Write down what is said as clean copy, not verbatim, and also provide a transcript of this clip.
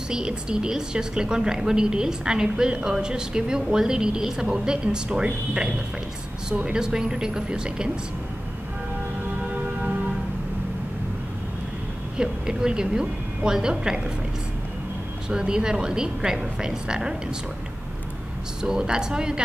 See its details, just click on driver details and it will just give you all the details about the installed driver files. So it is going to take a few seconds. Here it will give you all the driver files. So these are all the driver files that are installed. So that's how you can